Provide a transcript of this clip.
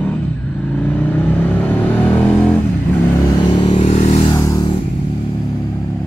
(no speech)